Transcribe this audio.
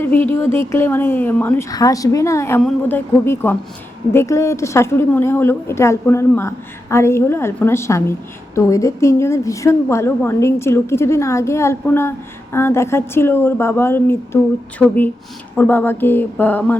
Video দেখলে মানে মানুষ হাসবে না এমন বোধহয় খুবই কম। দেখলে এটা শাশুড়ি মনে হলো, এটা আলপনার মা, আর এই হলো আলপনার স্বামী। তো এদের তিনজনের ভীষণ ভালো বন্ডিং ছিল। কিছুদিন আগে আলপনা দেখাচ্ছিল ওর বাবার মৃত্যুর ছবি, ওর বাবাকে।